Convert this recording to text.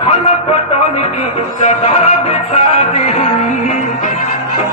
पटन की चादर बिछा दी।